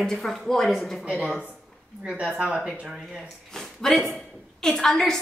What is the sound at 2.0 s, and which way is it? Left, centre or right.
Speech, centre.